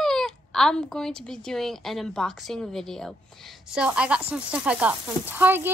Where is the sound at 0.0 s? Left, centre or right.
Centre.